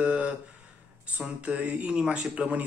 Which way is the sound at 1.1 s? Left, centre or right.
Right.